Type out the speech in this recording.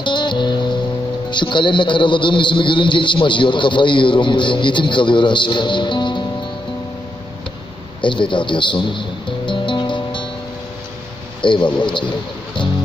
Şu kalemle karaladığım yüzümü görünce içim acıyor, kafayı yiyorum, yetim kalıyor aşk. Elveda diyorsun. Eyvallah diyorum.